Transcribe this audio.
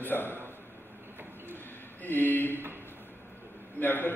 Y me acuerdo.